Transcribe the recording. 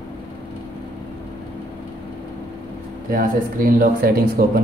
तो यहाँ से screen lock settings को ओपन।